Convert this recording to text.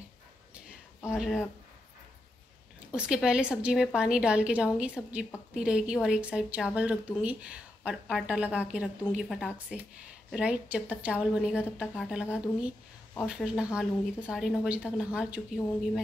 और उसके पहले सब्ज़ी में पानी डाल के जाऊंगी, सब्ज़ी पकती रहेगी और एक साइड चावल रख दूंगी और आटा लगा के रख दूंगी फटाक से, राइट। जब तक चावल बनेगा तब तक आटा लगा दूंगी और फिर नहा लूँगी। तो 9:30 बजे तक नहा चुकी होंगी मैं।